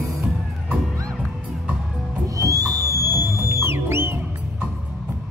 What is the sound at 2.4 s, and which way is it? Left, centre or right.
Music, right.